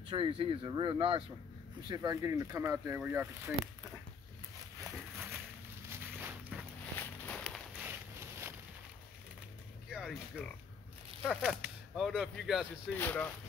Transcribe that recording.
Trees, he is a real nice one. Let me see if I can get him to come out there where y'all can see him. God, he's good. I don't know if you guys can see it or not.